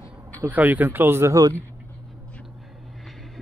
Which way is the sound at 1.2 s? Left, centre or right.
Right.